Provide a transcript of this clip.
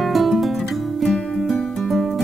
(no speech)